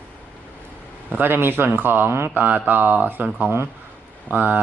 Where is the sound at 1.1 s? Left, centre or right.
Right.